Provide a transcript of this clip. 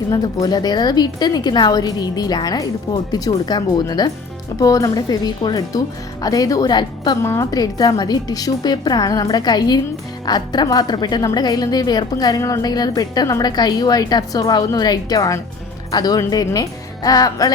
പോലെ, അതായത് അത് വിട്ട് നിൽക്കുന്ന ആ ഒരു രീതിയിലാണ് ഇതിപ്പോൾ ഒട്ടിച്ചു കൊടുക്കാൻ പോകുന്നത്. അപ്പോൾ നമ്മുടെ ഫെവിക്കോൾ എടുത്തു. അതായത് ഒരല്പം മാത്രം എടുത്താൽ മതി. ടിഷ്യൂ പേപ്പറാണ് നമ്മുടെ കയ്യിൽ അത്ര മാത്രം പെട്ടെന്ന് നമ്മുടെ കയ്യിൽ എന്തെങ്കിലും വേർപ്പും കാര്യങ്ങളുണ്ടെങ്കിൽ അത് പെട്ടെന്ന് നമ്മുടെ കൈയുമായിട്ട് അബ്സോർവ് ആവുന്ന ഒരു ഐറ്റമാണ്. അതുകൊണ്ട് തന്നെ.